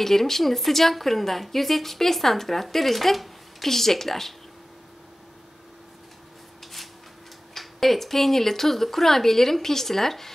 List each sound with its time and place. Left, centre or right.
0.0 s a woman's voice: centre
6.6 s a sound: centre
7.5 s a woman's voice: centre